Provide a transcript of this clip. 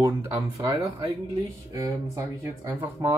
Und am Freitag eigentlich, sage ich jetzt einfach mal,